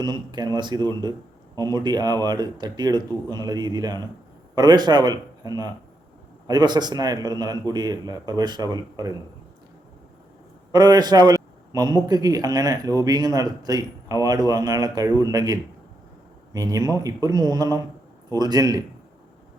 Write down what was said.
നിന്നും ക്യാൻവാസ് ചെയ്തുകൊണ്ട് മമ്മൂട്ടി ആ അവാർഡ് തട്ടിയെടുത്തു എന്നുള്ള രീതിയിലാണ് പർവേഷ് റാവൽ എന്ന അതിപ്രശസ്തനായിട്ടുള്ളൊരു നടൻ കൂടിയുള്ള പർവേഷ് റാവൽ പറയുന്നത്. പർവേഷ് റാവൽ മമ്മൂക്കയ്ക്ക് അങ്ങനെ ലോബിങ് നടത്തി അവാർഡ് വാങ്ങാനുള്ള കഴിവുണ്ടെങ്കിൽ മിനിമം ഇപ്പോൾ ഒരു 3 എണ്ണം ഒറിജിനൽ.